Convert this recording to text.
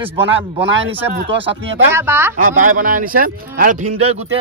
বনাই আনিছে বুটৰ চাটনি এটা। বাই বনাই আনিছে আৰু ভিনদেউ গোটেই।